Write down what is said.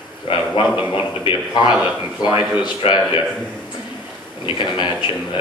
One of them wanted to be a pilot and fly to Australia. And you can imagine.